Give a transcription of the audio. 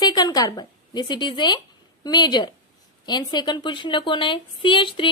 Second carbon. This it is a major and second पोझिशनला कोण आहे? CH3.